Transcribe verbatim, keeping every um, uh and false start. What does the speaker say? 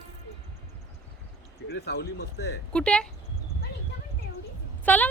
तिकडे सावली मस्त आहे. कुठे? चला.